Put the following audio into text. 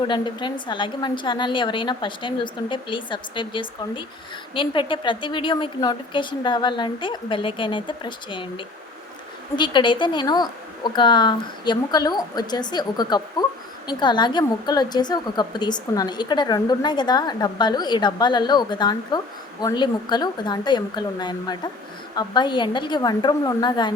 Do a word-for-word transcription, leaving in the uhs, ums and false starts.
చూడండి ఫ్రెండ్స్. అలాగే మన ఛానల్ని ఎవరైనా ఫస్ట్ టైం చూస్తుంటే ప్లీజ్ సబ్స్క్రైబ్ చేసుకోండి. నేను పెట్టే ప్రతి వీడియో మీకు నోటిఫికేషన్ రావాలంటే బెల్ ఐకాన్ అయితే ప్రెస్ చేయండి. ఇంక ఇక్కడైతే నేను ఒక ఎముకలు వచ్చేసి ఒక కప్పు, ఇంకా అలాగే ముక్కలు వచ్చేసి ఒక కప్పు తీసుకున్నాను. ఇక్కడ రెండు ఉన్నాయి కదా డబ్బాలు, ఈ డబ్బాలలో ఒక దాంట్లో ఓన్లీ ముక్కలు, ఒక దాంట్లో ఎముకలు ఉన్నాయన్నమాట. అబ్బాయి ఎండలకి వంట రూమ్లో ఉన్నా కానీ.